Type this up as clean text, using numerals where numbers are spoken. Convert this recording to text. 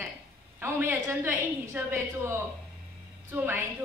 然后我们也针对硬体设备做满意度。